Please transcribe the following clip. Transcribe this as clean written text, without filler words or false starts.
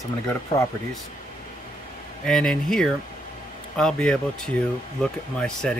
So I'm going to go to properties, and in here I'll be able to look at my settings.